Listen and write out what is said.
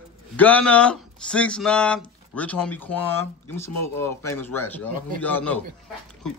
Gunna, 6ix9ine, Rich Homie Quan. Give me some more famous rats, y'all. Who y'all know?